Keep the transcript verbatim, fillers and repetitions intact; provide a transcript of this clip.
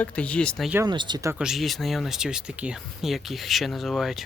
Є в наявності, також є в наявності ось такі, як їх ще називають.